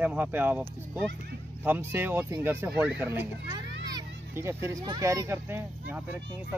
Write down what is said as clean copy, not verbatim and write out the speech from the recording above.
वहाँ पे आप इसको थंब से और फिंगर से होल्ड कर लेंगे, ठीक है। फिर इसको कैरी करते हैं, यहाँ पे रखेंगे सर।